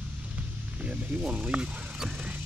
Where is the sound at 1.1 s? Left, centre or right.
Right.